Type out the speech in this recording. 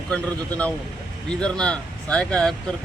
ಮುಖಂಡರ ಜೊತೆ ನಾವು ಬೀದರ್ನ ಸಹಾಯಕ ಆಯುಕ್ತರ.